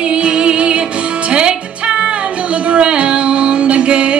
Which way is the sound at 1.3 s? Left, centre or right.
Right.